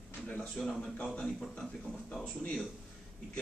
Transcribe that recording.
en relación a un mercado tan importante como Estados Unidos. Y que